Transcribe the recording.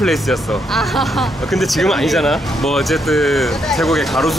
Place였어. 근데 지금은 아니잖아. 뭐 어쨌든 태국의 가로수.